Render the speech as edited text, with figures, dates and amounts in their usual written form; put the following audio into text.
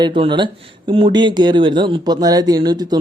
ആയിട്ടുകൊണ്ടാണ് മുടിയും കയറി വരുന്നത്. 34,800.